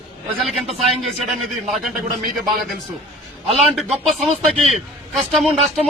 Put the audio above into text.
ప్రజలకు ఎంత సాయం చేశాడనేది నాకంటే కూడా మీకే బాగా తెలుసు. అలాంటి గొప్ప సంస్థకి కష్టము నష్టము.